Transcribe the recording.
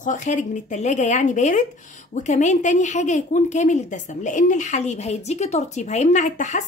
خارج من التلاجة يعني بارد. وكمان تاني حاجة يكون كامل الدسم، لأن الحليب هيديكي ترطيب، هيمنع التحسس.